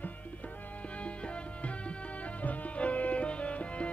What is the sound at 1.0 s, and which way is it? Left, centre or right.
Music, left.